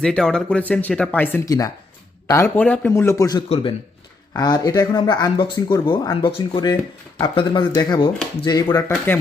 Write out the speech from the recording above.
যেটা অর্ডার করেছেন সেটা পাইছেন কিনা, তারপরে আপনি মূল্য পরিশোধ করবেন। আর এটা এখন আমরা আনবক্সিং করব, আনবক্সিং করে আপনাদের মাঝে দেখাবো যে এই প্রোডাক্টটা কেমন।